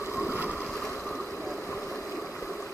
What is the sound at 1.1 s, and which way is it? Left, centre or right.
Vehicle, left.